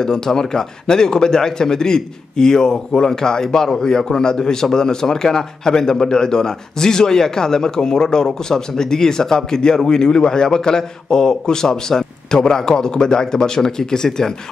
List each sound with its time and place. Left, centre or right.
0.0 s a man's voice: centre